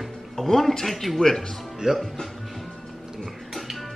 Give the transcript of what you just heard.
I want to take you with us. Yep.